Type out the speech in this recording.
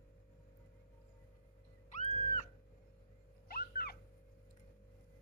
(no speech)